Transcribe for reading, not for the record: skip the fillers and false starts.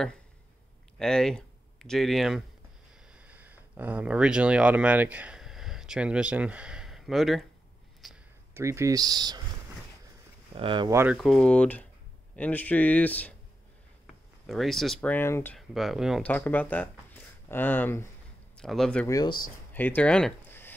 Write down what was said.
A JDM, originally automatic transmission motor, three-piece, water-cooled Industries, the racist brand, but we won't talk about that. I love their wheels, hate their owner.